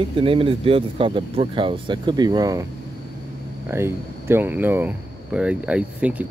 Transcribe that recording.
The name of this building is called the Brookhouse. I could be wrong. I don't know, but I think it